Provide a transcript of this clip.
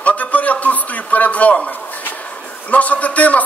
А тепер я тут стою перед вами. Наша дитина.